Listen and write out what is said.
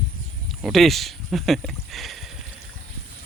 উঠিস।